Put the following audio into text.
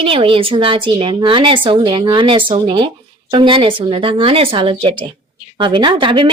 တွေကိုအရင်စဉ်းစားကြည့်မယ်။5နဲ့ဆုံးတယ်5နဲ့ဆုံးတယ်3ညနဲ့ဆုံးတယ်ဒါ5နဲ့စားလို့ပြတ်တယ်ဟုတ်ပြီနော်ဒါပေမဲ့။